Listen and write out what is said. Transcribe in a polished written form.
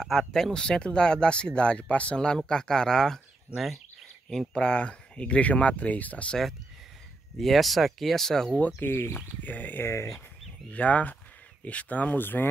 Até no centro da cidade, passando lá no Carcará, né? Indo para Igreja Matriz, tá certo? E essa aqui, essa rua que já estamos vendo.